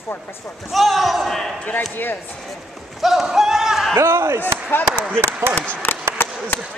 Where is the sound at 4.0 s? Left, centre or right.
Right.